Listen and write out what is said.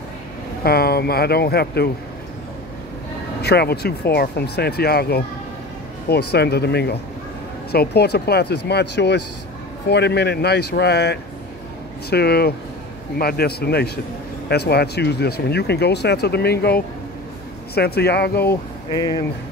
I don't have to travel too far from Santiago or Santo Domingo. So Puerto Plata is my choice. 40-minute nice ride to my destination. That's why I choose this one. You can go Santo Domingo, Santiago, and